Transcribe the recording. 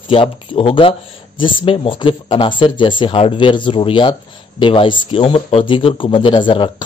दस्तयाब होगा, जिसमें मुख्तलिफ अनासर जैसे हार्डवेयर ज़रूरियात, डिवाइस की उम्र और दीगर को मद्देनज़र रखा।